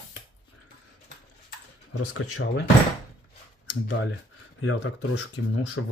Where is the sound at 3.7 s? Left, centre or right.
Left.